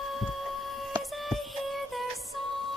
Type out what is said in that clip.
I hear their song.